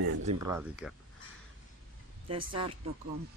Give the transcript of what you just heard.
Niente, in pratica. Deserto.